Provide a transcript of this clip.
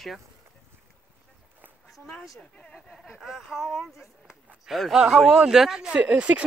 Son âge? How old is How old? 6.